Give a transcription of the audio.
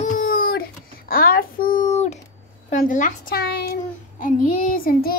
Food, our food from the last time, and this and this.